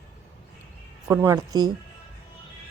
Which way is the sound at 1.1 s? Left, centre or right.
Centre.